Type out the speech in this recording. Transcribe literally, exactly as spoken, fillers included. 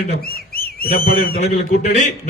வேண்டும். எடப்பாடி தலைமையில் கூட்டணி.